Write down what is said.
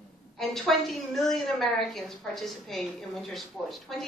And 20 million Americans participate in winter sports. 20